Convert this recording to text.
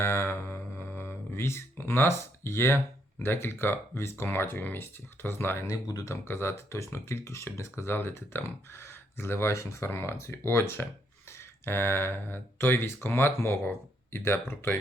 У нас є декілька військкоматів у місті. Хто знає, не буду там казати точну кількість, щоб не сказали, ти там зливаєш інформацію. Отже, той військкомат, мова йде про той.